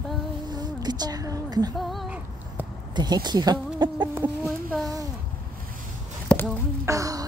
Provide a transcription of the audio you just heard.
Good job. Come on. Thank you. Going by. Going by.